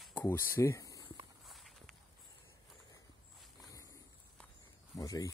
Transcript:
Kusy. Może i